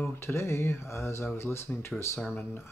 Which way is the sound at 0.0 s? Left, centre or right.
Left.